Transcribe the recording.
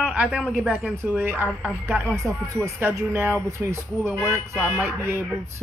I think I'm gonna get back into it. I've got myself into a schedule now between school and work, so I might be able to.